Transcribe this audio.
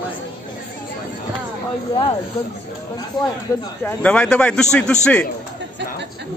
Oh yeah, good point. Good strategy. Давай, давай, души, души.